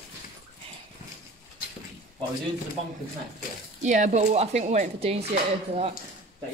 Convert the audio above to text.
Well, we're doing the bunkers next, yeah. Yeah, but I think we're waiting for Dean to get here for that.